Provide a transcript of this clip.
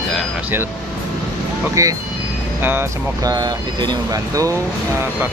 Hasil. Oke, semoga video ini membantu.